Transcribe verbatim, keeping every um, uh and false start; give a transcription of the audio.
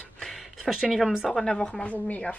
Ich verstehe nicht, warum es auch in der Woche mal so mega